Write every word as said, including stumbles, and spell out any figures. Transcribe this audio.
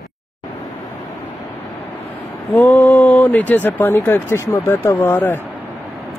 वो नीचे से पानी का एक चश्मा बहता हुआ आ रहा है।